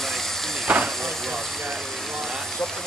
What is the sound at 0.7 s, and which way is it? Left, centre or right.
Steam, right.